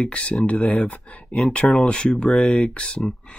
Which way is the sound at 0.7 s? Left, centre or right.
Centre.